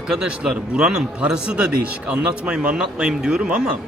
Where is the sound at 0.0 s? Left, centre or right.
Centre.